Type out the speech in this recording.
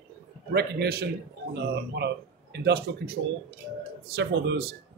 Recognition on a industrial control, several of those.